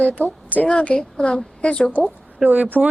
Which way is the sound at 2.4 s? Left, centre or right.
Right.